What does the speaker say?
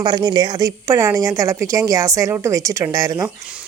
പറഞ്ഞില്ലേ, അത് ഇപ്പോഴാണ് ഞാൻ തിളപ്പിക്കാൻ ഗ്യാസേലോട്ട് വെച്ചിട്ടുണ്ടായിരുന്നു.